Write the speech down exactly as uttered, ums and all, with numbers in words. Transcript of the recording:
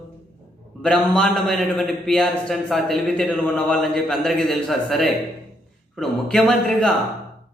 బ్రహ్మాండమైనటువంటి PR stunts, ఆ తెలివితేటలు ఉన్న వాళ్ళని చెప్పి అందరికీ తెలుసా. సరే, ఇప్పుడు ముఖ్యమంత్రిగా.